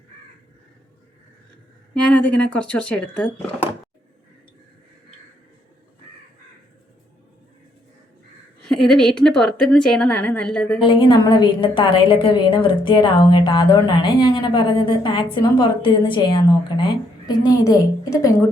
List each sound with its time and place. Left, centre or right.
1.9 s a woman's voice: centre
8.6 s a woman's voice: centre
10.8 s a woman's voice: centre